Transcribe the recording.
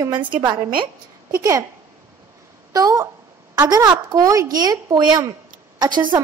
Humans के बारे में, ठीक है। तो अगर आपको ये पोयम अच्छे से।